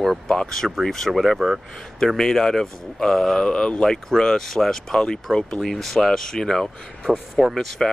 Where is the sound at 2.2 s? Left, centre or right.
Centre.